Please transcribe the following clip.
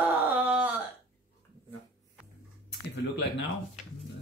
No. If you look like now,